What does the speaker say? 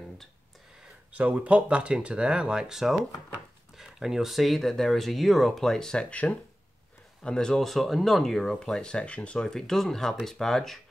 So we pop that into there like so, and you'll see that there is a Europlate section and there's also a non-Europlate section. So if it doesn't have this badge,